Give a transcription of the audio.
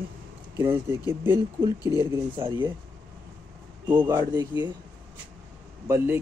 Grains देखिए, बिल्कुल clear grains आ रही है। टो गार्ड देखिए, बल्ले।